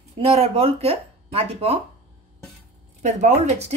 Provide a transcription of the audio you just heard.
இன்னொரு பவுலுக்கு மாற்றிப்போம். இப்போ இது பவுல் வச்சுட்டு.